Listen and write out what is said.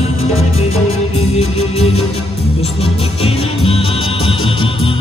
Pues no me queda más.